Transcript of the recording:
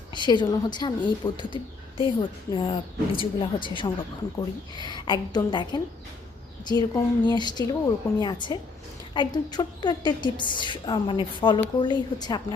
সেজন্য হচ্ছে আমি এই পদ্ধতিতে লিচুগুলো হচ্ছে সংরক্ষণ করি। একদম দেখেন যেরকম নিয়ে আসছিল ওরকমই আছে। একদম ছোট্ট একটা টিপস মানে ফলো করলেই হচ্ছে আপনার।